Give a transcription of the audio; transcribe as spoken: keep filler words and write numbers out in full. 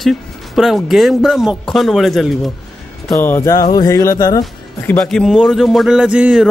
ପୁରା ଗେମ୍ ପୁରା ମଖନ ଭଳିଆ ଚାଲିବ। ତ ଯାହା ହଉ, ହେଇଗଲା ତାର। ବାକି ବାକି ମୋର ଯେଉଁ ମଡ଼େଲ ଅଛି।